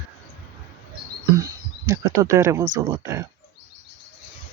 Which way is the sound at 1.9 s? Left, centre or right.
Centre.